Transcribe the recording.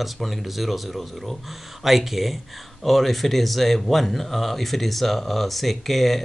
Corresponding to 0 0 0 ik, or if it is a 1, if it is say k.